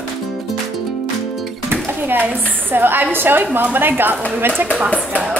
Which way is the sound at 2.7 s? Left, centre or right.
Right.